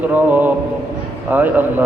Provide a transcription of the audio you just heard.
রব, আয় আল্লাহ।